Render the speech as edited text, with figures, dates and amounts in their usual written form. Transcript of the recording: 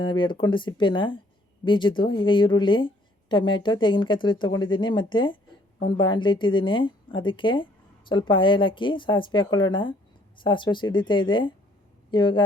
ಎಡ್ಕೊಂಡು ಸಿಪ್ಪೆನ ಬೀಜದ್ದು. ಈಗ ಈರುಳ್ಳಿ, ಟೊಮೆಟೊ, ತೆಂಗಿನಕಾಯಿ ತುರಿ ತೊಗೊಂಡಿದ್ದೀನಿ. ಮತ್ತು ಒಂದು ಬಾಣಲೆ ಇಟ್ಟಿದ್ದೀನಿ. ಅದಕ್ಕೆ ಸ್ವಲ್ಪ ಆಯಿಲ್ ಹಾಕಿ ಸಾಸಿವೆ ಹಾಕ್ಕೊಳ್ಳೋಣ. ಸಾಸಿವೆ ಸಿಡಿತಾ ಇದೆ ಇವಾಗ.